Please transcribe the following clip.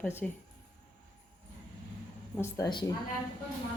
बाप्पाची मस्त अशी.